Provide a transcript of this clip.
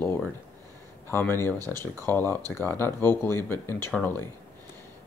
Lord. How many of us actually call out to God, not vocally, but internally?